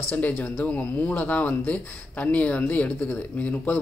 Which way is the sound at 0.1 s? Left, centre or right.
Left.